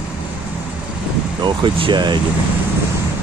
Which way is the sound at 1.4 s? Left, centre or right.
Centre.